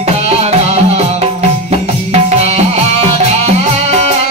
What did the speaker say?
Sitaram.